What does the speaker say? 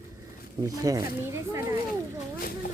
มีแค่ มีได้สะด